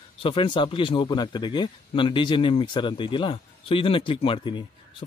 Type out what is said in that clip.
So friends, application open ಆಗ್ತದೆಗೆ ನಾನು DJ name mixer ಅಂತ ಇದೆಯಲ್ಲ, ಸೊ ಇದನ್ನು ಕ್ಲಿಕ್ ಮಾಡ್ತೀನಿ. ಸೊ